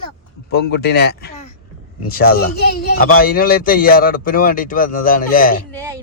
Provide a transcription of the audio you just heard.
പെൺകുട്ടിനെ ഇൻഷാല്ല. അപ്പൊ അതിനുള്ള തയ്യാറെടുപ്പിന് വേണ്ടിട്ട് വന്നതാണ് അല്ലേ?